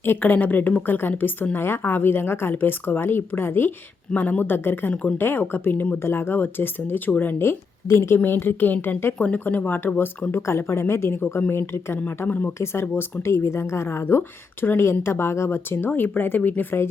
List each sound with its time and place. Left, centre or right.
0.0 s a woman's voice: left
4.1 s speech: left
6.0 s speech: left
9.1 s a woman's voice: left
10.4 s a woman's voice: left
12.5 s a woman's voice: left